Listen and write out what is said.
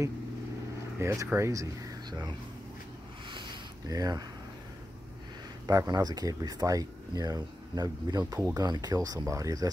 Yeah, it's crazy. So, yeah. Back when I was a kid, we fight, you know, no, we don't pull a gun and kill somebody.